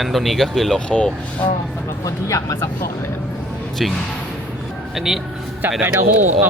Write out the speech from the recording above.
ตรงนี้ก็คือ local ก็สำหรับคนที่อยากมา support เลยอะ จริง อันนี้จากไอดาโฮ อ๋อ